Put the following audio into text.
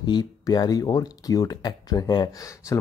ही प्यारी और cute actor हैं।